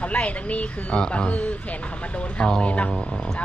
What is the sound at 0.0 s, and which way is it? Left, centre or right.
Speech, left.